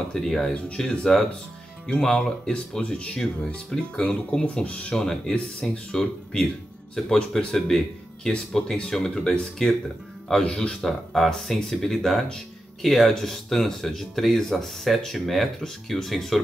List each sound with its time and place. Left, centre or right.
0.1 s speech: centre
10.4 s speech: left
10.7 s speech: centre